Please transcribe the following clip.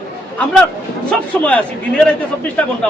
আমরা সব সময় আছি, দিনে রাইতে 24টা ঘন্টা।